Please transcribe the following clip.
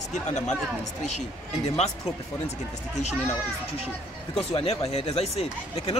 Still under maladministration, and they must probe a forensic investigation in our institution because we are never heard. As I said, they cannot.